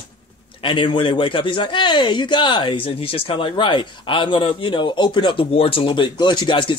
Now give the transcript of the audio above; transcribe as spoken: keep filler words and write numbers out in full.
And then when they wake up, he's like, hey, you guys. And he's just kinda like, right, I'm gonna, you know, open up the wards a little bit, let you guys get